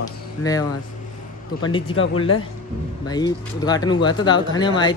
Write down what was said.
नयावास। तो पंडित जी का कुल है भाई, उद्घाटन हुआ था दावत खाने हम आए।